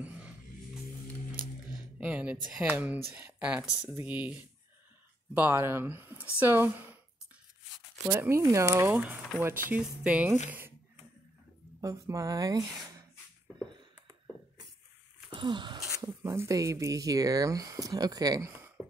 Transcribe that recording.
And it's hemmed at the bottom. So let me know what you think of my baby here. Okay.